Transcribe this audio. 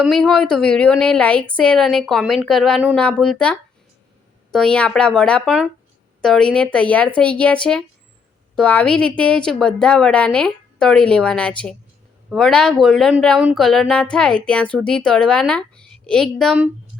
ગમી હોય તો વિડીયોને લાઇક, શેર અને કોમેન્ટ કરવાનું ના ભૂલતા. તો અહીંયા આપણા વડા પણ તળીને તૈયાર થઈ ગયા છે. તો આવી રીતે જ બધા વડાને તળી લેવાના છે. વડા ગોલ્ડન બ્રાઉન કલરના થાય ત્યાં સુધી તળવાના, એકદમ.